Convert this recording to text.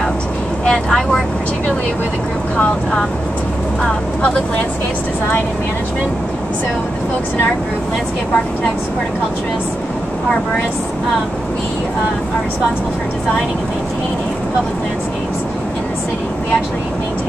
And I work particularly with a group called Public Landscapes Design and Management. So the folks in our group, landscape architects, horticulturists, arborists, we are responsible for designing and maintaining public landscapes in the city. We actually maintain